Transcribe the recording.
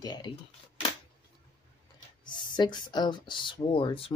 Daddy. Six of Swords.